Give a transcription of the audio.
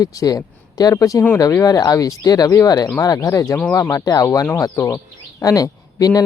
ઠીક છે, ત્યાર પછી હું રવિવારે આવીશ. તે રવિવારે મારા ઘરે જમવા માટે આવવાનો હતો અને પિનલ.